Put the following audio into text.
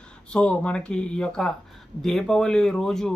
So మనకి ఈ యొక్క దీపావళి రోజు.